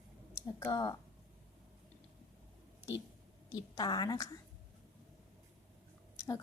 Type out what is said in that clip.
แล้วก็ ติดตานะคะ